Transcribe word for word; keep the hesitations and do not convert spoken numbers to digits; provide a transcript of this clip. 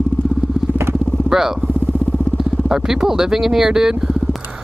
Bro, are people living in here, dude?